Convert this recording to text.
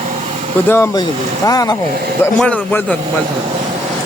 কই দেওয়াম ভাই। না না, মোবাইল মোবাইল ধর, মোবাইল ধর।